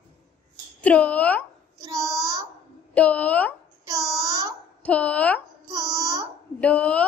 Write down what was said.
त्र, त्र, ट, ट, ठ, ठ, ड।